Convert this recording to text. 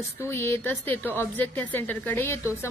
वस्तू येत असते, तो ऑब्जेक्ट या सेंटरकडे येतो.